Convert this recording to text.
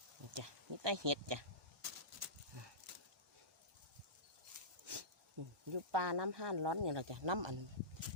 นี่จ้ะนี่แต่เห็ดจ้ะ อยู่ป่าน้ำห้านร้อนเนี่ยเราจ้ะน้ำอัน